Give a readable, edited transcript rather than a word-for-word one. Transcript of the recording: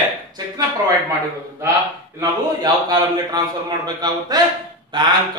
Check ನ provide ಮಾಡಿರೋದ್ರಿಂದ ನಾವು ಯಾವ ಕಾಲಮ್ಗೆ ಟ್ರಾನ್ಸ್ಫರ್ ಮಾಡಬೇಕಾಗುತ್ತೆ? ಬ್ಯಾಂಕ್.